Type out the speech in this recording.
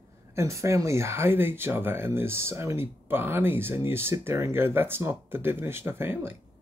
And family hate each other, and there's so many Barneys, and you sit there and go, that's not the definition of family.